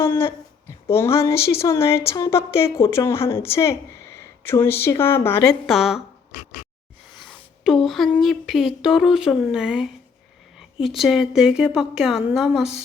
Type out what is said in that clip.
멍한 시선을 창밖에 고정한 채 존씨가 말했다. 또 한 잎이 떨어졌네. 이제 네 개밖에 안 남았어.